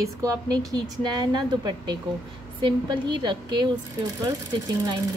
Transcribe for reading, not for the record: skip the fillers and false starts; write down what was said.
इसको आपने खींचना है ना दुपट्टे को, सिंपल ही रख के उसके ऊपर स्टिचिंग लाइन।